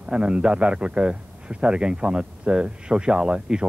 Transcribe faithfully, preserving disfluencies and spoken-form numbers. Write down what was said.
En een daadwerkelijke versterking van het uh, sociale isolatie.